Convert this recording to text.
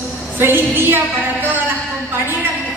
Feliz día para todas las compañeras.